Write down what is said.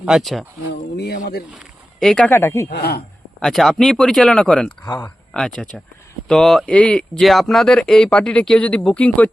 আচ্ছা, উনি আমাদের। এই কাকাটা কি? হ্যাঁ। আচ্ছা, আপনিই পরিচালনা করেন? হ্যাঁ। আচ্ছা আচ্ছা, তো এই যে আপনাদের এই পার্টিটা কেউ যদি বুকিং করতে